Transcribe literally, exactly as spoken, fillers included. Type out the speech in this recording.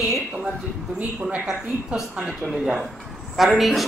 তোমার তুমি কোনো একটা তীর্থস্থানে চলে যাও, কারণ এই।